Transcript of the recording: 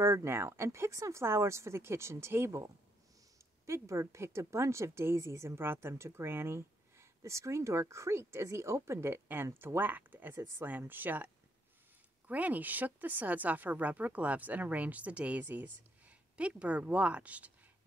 Bird now and pick some flowers for the kitchen table. Big Bird picked a bunch of daisies and brought them to Granny. The screen door creaked as he opened it and thwacked as it slammed shut. Granny shook the suds off her rubber gloves and arranged the daisies. Big Bird watched.